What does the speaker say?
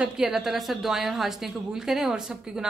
सबकी अल्लाह ताला सब दुआएं और हाजतें कबूल करें और सबके गुनाह।